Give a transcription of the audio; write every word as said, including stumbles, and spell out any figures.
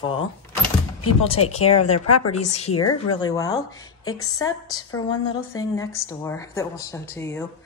People take care of their properties here really well, except for one little thing next door that we'll show to you.